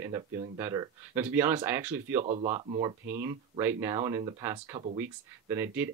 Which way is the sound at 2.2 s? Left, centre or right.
Right.